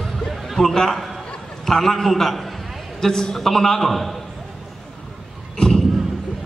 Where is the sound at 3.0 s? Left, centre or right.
Centre.